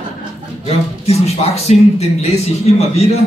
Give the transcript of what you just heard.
Ja, diesen Schwachsinn, den lese ich immer wieder.